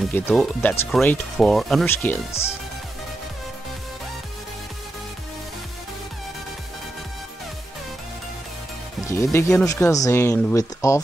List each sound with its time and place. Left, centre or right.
0.0 s speech: centre
9.1 s speech: centre